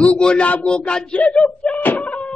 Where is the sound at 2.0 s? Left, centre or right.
Centre.